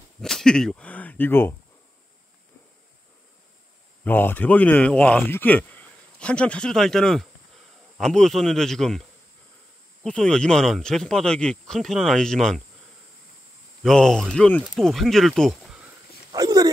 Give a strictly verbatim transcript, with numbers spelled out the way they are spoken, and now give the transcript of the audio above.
이거, 이거. 야, 대박이네. 와, 이렇게 한참 찾으러 다닐 때는 안 보였었는데 지금 꽃송이가 이만한, 제 손바닥이 큰 편은 아니지만, 야, 이런 또 횡재를 또. 아이고, 다리.